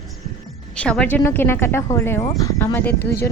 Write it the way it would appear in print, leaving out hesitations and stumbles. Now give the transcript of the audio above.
সবার জন্য কেনাকাটা হলেও আমাদের দুইজন।